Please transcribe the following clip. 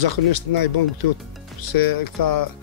Zakonisht na i bën këtu se këta.